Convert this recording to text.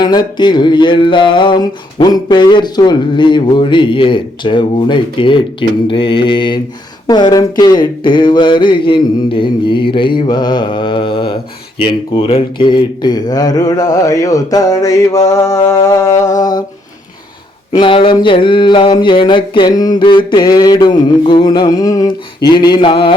மனத்தில் எல்லாம் உன் பெயர் சொல்லி ஒளியேற்ற உனை கேட்கின்றேன். வரம் கேட்டு வருகின்றேன் இறைவா, என் குரல் கேட்டு அருளாயோ தலைவா. நலம் எல்லாம் எனக்கென்று தேடும் குணம் இனி.